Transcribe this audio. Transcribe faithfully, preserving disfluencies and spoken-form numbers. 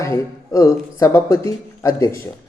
आहे अ सभापती अध्यक्ष.